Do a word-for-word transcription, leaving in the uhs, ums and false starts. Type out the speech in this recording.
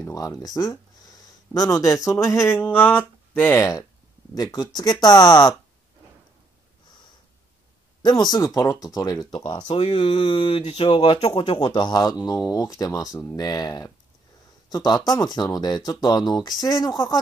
いうのがあるんです。なので、その辺があって、で、くっつけた。でもすぐポロッと取れるとか、そういう事象がちょこちょことあの、起きてますんで、ちょっと頭きたので、ちょっとあの、規制のかかっ